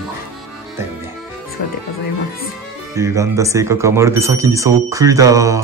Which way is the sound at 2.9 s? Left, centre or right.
Centre.